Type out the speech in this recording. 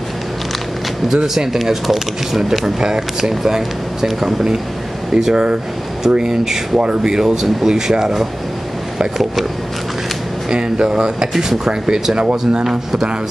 They're the same thing as Culprit, just in a different pack. Same thing, same company. These are 3-inch water beetles in blue shadow by Culprit. And I threw some crankbaits in. I wasn't gonna, but then I was